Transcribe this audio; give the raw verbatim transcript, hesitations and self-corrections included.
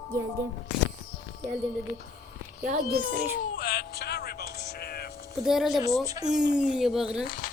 Geldim. Geldim dedi. Ya girsene şu. A terrible shift. Bu da herhalde bu. Hmm diye bağıran.